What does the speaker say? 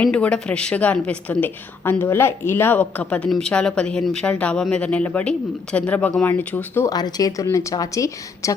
Mind కూడా ఫ్రెష్గా అనిపిస్తుంది. అందువల్ల ఇలా ఒక్క 10 నిమిషాలు 15 నిమిషాలు డాబా మీద నిలబడి చంద్రభగవాన్ని చూస్తూ అరచేతులను చాచి.